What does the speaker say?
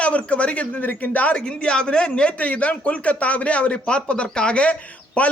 இந்தியாவிற்கு வருகை தந்திருக்கின்றார். இந்தியாவிலே நேற்றைய தான் கொல்கத்தாவிலே அவரை பார்ப்பதற்காக பல